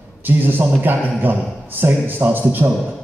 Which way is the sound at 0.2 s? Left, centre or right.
Right.